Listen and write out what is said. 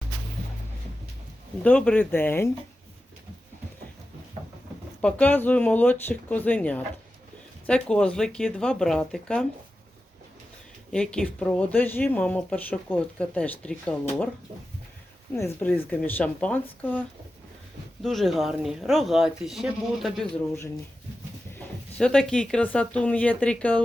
Добрий день. Показую молодших козенят. Це козлики, два братика, які в продажі. Мама першокотка теж триколор. Не з бризками шампанського. Дуже гарні. Рогаті, ще будуть обезрожені. Все такий красотун є триколор.